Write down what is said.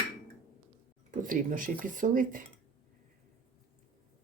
Потрібно ще й підсолити.